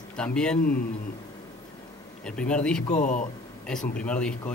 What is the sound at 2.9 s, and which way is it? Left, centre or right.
Speech, left.